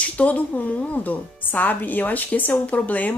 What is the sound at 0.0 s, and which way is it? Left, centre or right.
Speech, left.